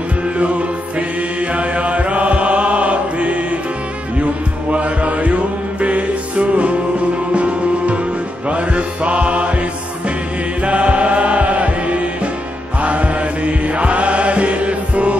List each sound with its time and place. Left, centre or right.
0.9 s chant: right
4.2 s music: right
12.8 s mantra: right